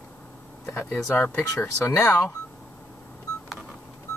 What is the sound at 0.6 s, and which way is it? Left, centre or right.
Speech, left.